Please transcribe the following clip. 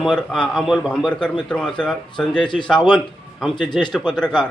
अमोल भांबरकर मित्र, संजयसिंह सावंत आमचे ज्येष्ठ पत्रकार.